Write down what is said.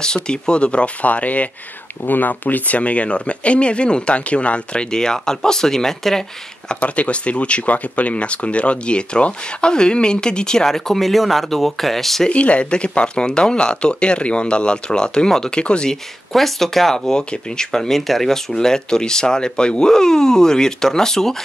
Adesso tipo dovrò fare una pulizia mega enorme. E mi è venuta anche un'altra idea. Al posto di mettere, a parte queste luci qua che poi le nasconderò dietro, avevo in mente di tirare come Leonardo VHS i LED che partono da un lato e arrivano dall'altro lato, in modo che così questo cavo, che principalmente arriva sul letto, risale, poi ritorna su,